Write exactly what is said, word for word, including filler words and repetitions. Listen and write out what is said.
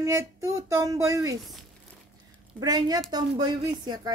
Itu Tomboy Wish. Brandnya Tomboy Wish ya, Kak.